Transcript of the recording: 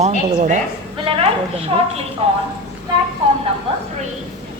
బాగుంటుంది కూడా. Express will arrive shortly on platform number 3.